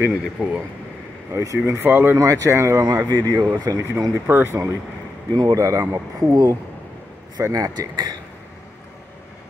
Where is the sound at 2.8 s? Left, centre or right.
Right.